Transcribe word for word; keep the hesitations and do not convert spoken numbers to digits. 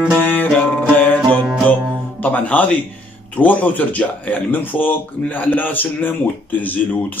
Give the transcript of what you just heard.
مي ري ري دو دو. طبعا هذه تروح وترجع، يعني من فوق من أعلى سلم وتنزل.